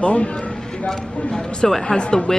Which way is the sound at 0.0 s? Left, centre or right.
Left.